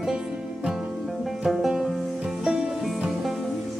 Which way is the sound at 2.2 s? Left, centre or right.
Right.